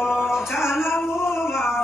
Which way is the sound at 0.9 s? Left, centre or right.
Left.